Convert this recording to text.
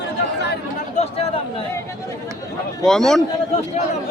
কয় মন?